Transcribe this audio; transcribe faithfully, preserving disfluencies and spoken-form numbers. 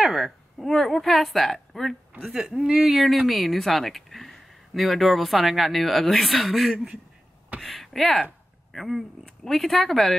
Whatever. We're, we're past that. We're new year, new me, new Sonic. New adorable Sonic, not new ugly Sonic. Yeah. Um, we can talk about it.